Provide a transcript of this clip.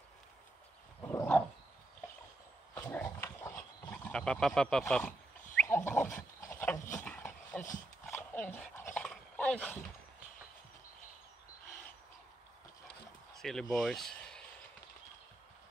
Up, up, up, up, up, up. Silly boys.